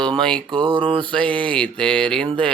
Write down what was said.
குருசை தெரிந்து.